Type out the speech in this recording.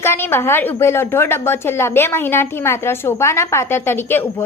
પાલિકાની બહાર ઉભેલો ઢોર ડબ્બો છેલ્લા 2 મહિનાથી માત્ર શોભાના પાત્ર તરીકે ઊભો.